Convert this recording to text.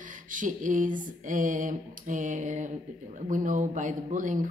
She is, we know by the bullying.